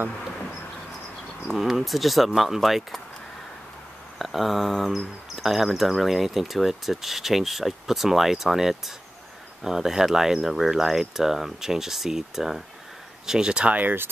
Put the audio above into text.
It's just a mountain bike. I haven't done really anything to it to change. I put some lights on it, the headlight and the rear light, change the seat, change the tires.